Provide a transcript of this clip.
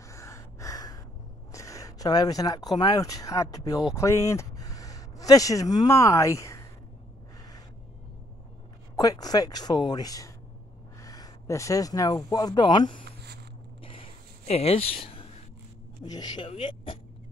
So everything that come out had to be all cleaned. This is my quick fix for it. This is, now what I've done is, let me just show you.